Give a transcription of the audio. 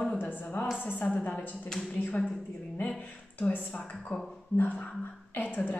Ponuda za vas je sada da li ćete vi prihvatiti ili ne, to je svakako na vama. Eto, dragi.